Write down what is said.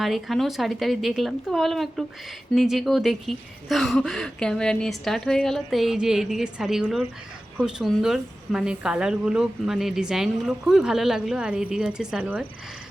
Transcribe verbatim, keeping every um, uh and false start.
আর এখানেও শাড়ি টাড়ি দেখলাম, তো ভাবলাম একটু নিজেকেও দেখি, তো ক্যামেরা নিয়ে স্টার্ট হয়ে গেল। তো এই যে এইদিকে শাড়িগুলোর খুব সুন্দর, মানে কালারগুলো, মানে ডিজাইনগুলো খুবই ভালো লাগলো। আর এইদিকে আছে সালোয়ার।